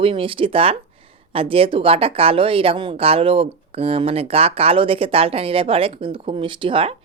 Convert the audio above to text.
খুবই মিষ্টি তাল। আর যেহেতু গাটা কালো, এইরকম কালো মানে গা কালো দেখে তালটা নিলে পারে কিন্তু খুব মিষ্টি হয়।